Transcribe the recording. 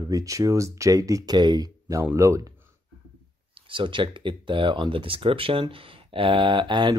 We choose JDK download. So check it on the description. And